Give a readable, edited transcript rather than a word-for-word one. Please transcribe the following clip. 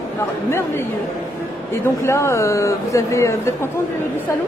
Merveilleux. Et donc là, vous êtes content du salon?